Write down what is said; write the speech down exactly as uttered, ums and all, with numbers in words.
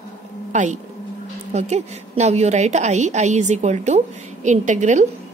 I. Okay, now you write I. I is equal to integral.